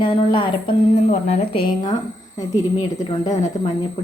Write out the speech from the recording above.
അതിനുള്ള അരപ്പെന്ന് പറഞ്ഞാൽ തേങ്ങ തിരുമ്മി എടുത്തിട്ടുണ്ട്. അതിനകത്ത് മഞ്ഞൾപ്പൊടി.